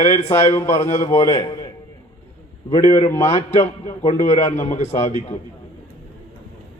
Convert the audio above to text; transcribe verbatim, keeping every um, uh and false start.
മേലേരി സാഹിബും പറഞ്ഞതുപോലെ ഇവിടെ ഒരു മാറ്റം കൊണ്ടുവരാൻ നമുക്ക് സാധിക്കും.